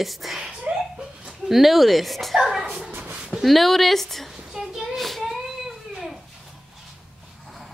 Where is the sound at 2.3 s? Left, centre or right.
Centre.